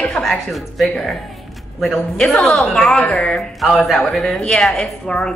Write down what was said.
Top actually looks bigger. Like a little It's a little longer. Oh, is that what it is? Yeah, it's longer.